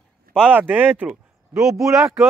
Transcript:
Para dentro do buracão.